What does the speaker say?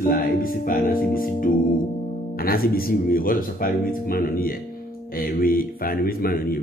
La, ebi si fa anaasɛ ebi si do anaasɛ ebi si re. Wɔsɔ sɛ fa ne rate minor no yɛ re, fa ne rate minor no yɛ.